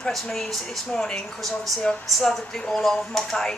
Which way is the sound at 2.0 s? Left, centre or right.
Centre.